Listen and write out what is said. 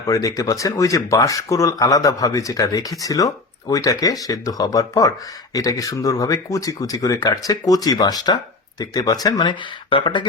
তারপরে দেখতে পাচ্ছেন ওই যে বাঁশকোড়ল আলাদাভাবে যেটা রেখেছিল ওইটাকে সেদ্ধ হবার পর এটাকে সুন্দরভাবে কুচি কুচি করে কাটছে, কচি বাঁশটা দেখতে পাচ্ছেন। মানে ব্যাপারটা।